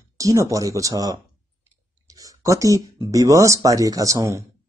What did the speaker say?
किन परेको छ? कति विवश पारिएका छौं।